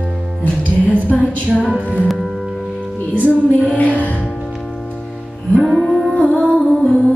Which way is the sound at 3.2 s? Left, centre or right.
Left.